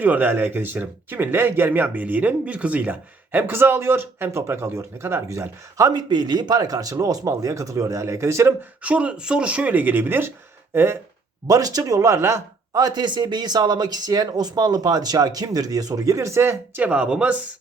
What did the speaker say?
Değerli arkadaşlarım. Kiminle? Germiyan Beyliği'nin bir kızıyla. Hem kızı alıyor hem toprak alıyor. Ne kadar güzel. Hamit Beyliği para karşılığı Osmanlı'ya katılıyor değerli arkadaşlarım. Soru şöyle gelebilir. Barışçıl yollarla ATSB'yi sağlamak isteyen Osmanlı padişahı kimdir diye soru gelirse cevabımız